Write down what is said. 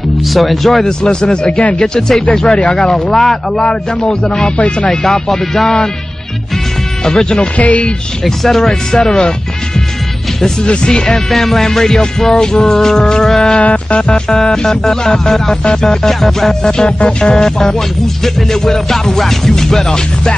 So enjoy this, listeners. Again, get your tape decks ready. I got a lot of demos that I'm going to play tonight. Godfather Don, Original Cage, etc., etc. This is the CN Famalam Radio program. One who's ripping it with a battle rap, you better back.